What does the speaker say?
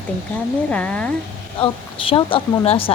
Ating camera. Shout out muna sa